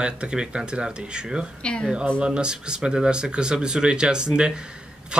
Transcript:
Hayattaki beklentiler değişiyor. Evet. Allah nasip kısmet ederse kısa bir süre içerisinde.